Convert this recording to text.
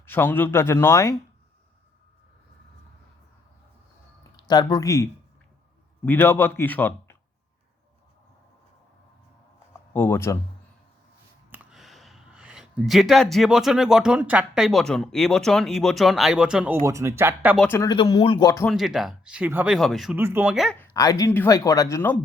সংযোগটা হচ্ছে নয়, তারপর কি বিধেয়পদ কি সৎ, ও বচন। যেটা যে বচনের গঠন, চারটাই বচন, এ বচন, ই বচন, আই বচন, ও বচন, এই চারটা বচনেরই তো মূল গঠন যেটা সেইভাবেই হবে, শুধু তোমাকে আইডেন্টিফাই করার জন্য।